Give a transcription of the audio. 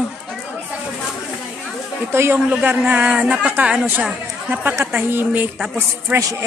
Ito yung lugar na napaka ano siya, napakatahimik, tapos fresh.